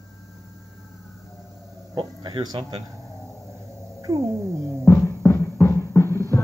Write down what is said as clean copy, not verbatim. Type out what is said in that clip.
Oh, I hear something. Ooh.